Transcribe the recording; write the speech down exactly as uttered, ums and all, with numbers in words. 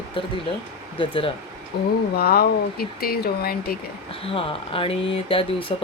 उत्तर दिलं, गजरा. ओ वाव, किती रोमॅन्टिक आहे. हां, आणि त्या दिवसापासून.